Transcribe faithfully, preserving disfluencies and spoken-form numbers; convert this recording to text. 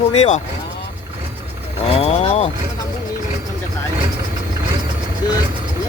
รุ่งนี้ป่ะ อ๋อ ถ้าทำพรุ่งนี้มันมันจะสาย คือ